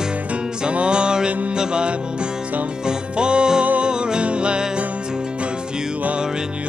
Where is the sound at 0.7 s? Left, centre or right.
Right.